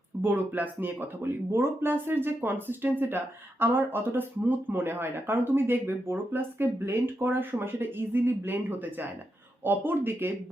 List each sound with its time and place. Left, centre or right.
0.2 s speech: right